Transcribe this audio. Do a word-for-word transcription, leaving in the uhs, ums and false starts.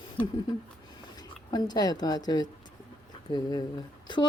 혼자여도 아주 그 투어.